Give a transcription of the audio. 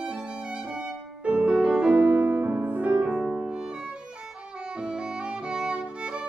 (no speech)